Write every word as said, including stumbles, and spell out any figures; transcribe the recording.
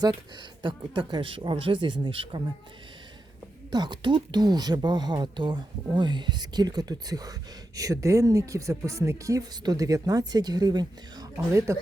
Так, таке ж, а вже зі знижками. Так, тут дуже багато. Ой, скільки тут цих щоденників, записників, сто дев'ятнадцять гривень. Але так.